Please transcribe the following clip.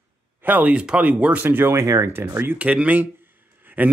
Hell, he's probably worse than Joey Harrington. Are you kidding me? And